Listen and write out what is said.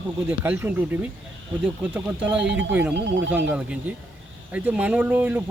కొద్దిగా కలిసి ఉంటుంటిమి, కొద్దిగా కొత్త కొత్తలా ఈడిపోయినాము మూడు సంఘాలకించి. అయితే మనోళ్ళు వీళ్ళు.